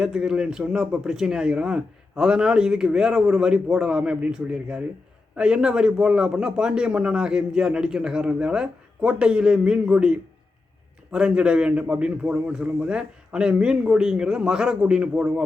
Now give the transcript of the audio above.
ஏற்றுக்கிறலன்னு சொன்னால் அப்போ பிரச்சனை ஆகிரும். அதனால் இதுக்கு வேறு ஒரு வரி போடலாமே அப்படின்னு சொல்லியிருக்காரு. என்ன வரி போடலாம் அப்படின்னா, பாண்டிய மன்னனாக எம்ஜிஆர் நடிக்கின்ற காரணத்தால் கோட்டையிலே மீன்கொடி பறந்திட வேண்டும் அப்படின்னு போடுவோம்னு சொல்லும்போது, ஆனால் மீன் கொடிங்கிறத மகர கொடின்னு போடுவோம்.